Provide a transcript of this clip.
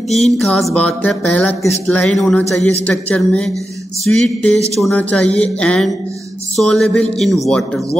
तीन खास बात है। पहला, क्रिस्टलाइन होना चाहिए स्ट्रक्चर में, स्वीट टेस्ट होना चाहिए and soluble in water.